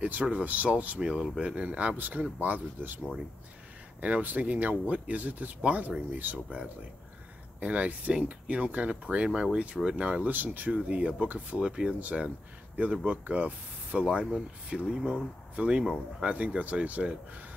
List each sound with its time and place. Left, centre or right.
0.2 s speech: right
1.4 s speech: right
4.0 s speech: right
7.6 s speech: right
10.3 s speech: right
11.6 s speech: centre